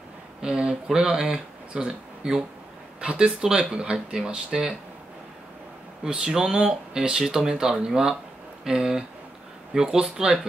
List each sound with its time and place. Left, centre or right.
0.4 s speech: centre
6.0 s speech: centre